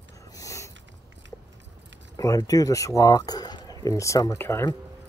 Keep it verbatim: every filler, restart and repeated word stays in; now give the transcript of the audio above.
I do this walk in the summertime.